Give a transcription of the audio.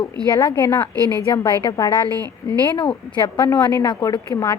ఎలాగైనా ఈ నిజం బయటపడాలి. నేను చెప్పను అని నా కొడుక్కి మాట.